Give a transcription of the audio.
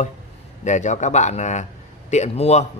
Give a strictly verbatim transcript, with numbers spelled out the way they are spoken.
Để cho các bạn tiện mua.